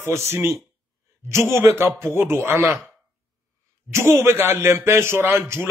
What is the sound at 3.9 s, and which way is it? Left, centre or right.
A man's voice, right.